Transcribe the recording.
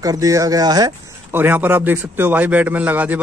कर दिया गया है। और यहाँ पर आप देख सकते हो भाई बैटमैन लगा दिया।